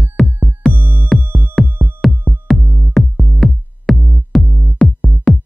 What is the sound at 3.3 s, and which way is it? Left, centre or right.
Music, centre.